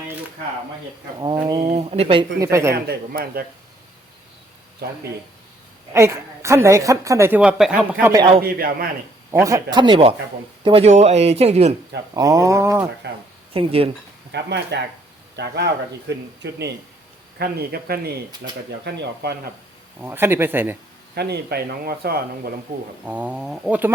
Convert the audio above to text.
ให้ลูกค้ามาเฮ็ดครับ อ๋ออันนี้ไป เพิ่ง นี่ไปใส่ งานได้ประมาณจัก2 ปี ไอ้ขั้นไหนขั้นไหนที่ว่าไปเอาไปเอา พี่ไปเอามานี่ อ๋อคันนี้บ่ ครับผม ที่ว่าอยู่ไอ้เชียงยืน ครับ อ๋อ ครับ เชียงยืน ครับมาจากลาวกับที่ขึ้นชุดนี้ขั้นนี้กับขั้นนี้แล้วก็เดี๋ยวขั้นนี้ออกก่อนครับ อ๋อขั้นนี้ไปใส่เนี่ย ขั้นนี้ไปหน้องมอซ้อหน้องบัวลำพูครับ อ๋อโอ้.